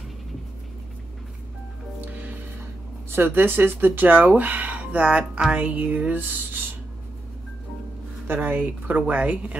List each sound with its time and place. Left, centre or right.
2.1 s music: right
3.1 s speech: right
8.4 s speech: right